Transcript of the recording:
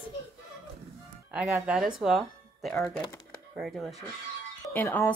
I got that as well. They are good. Very delicious. And